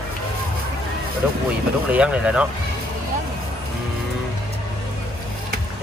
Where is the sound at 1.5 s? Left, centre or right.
Centre.